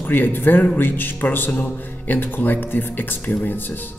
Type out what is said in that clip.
Create very rich personal and collective experiences.